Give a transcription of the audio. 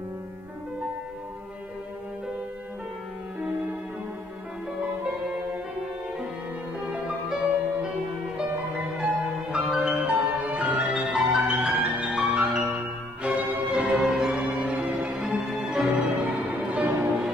(no speech)